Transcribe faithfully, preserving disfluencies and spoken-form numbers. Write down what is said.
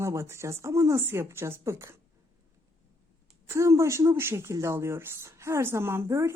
Batacağız. Ama nasıl yapacağız? Bakın. Tığın başını bu şekilde alıyoruz. Her zaman böyle.